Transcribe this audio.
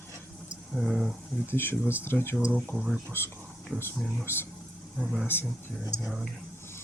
2023 року випуску, плюс-мінус. Новесенький в ідеалі.